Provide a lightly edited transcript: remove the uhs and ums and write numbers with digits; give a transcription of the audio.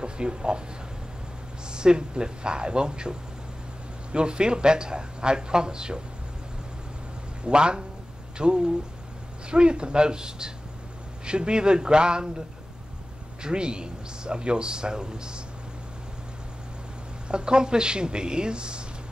A few off. Simplify, won't you? You'll feel better, I promise you. 1, 2, 3 at the most should be the grand dreams of your souls. Accomplishing these,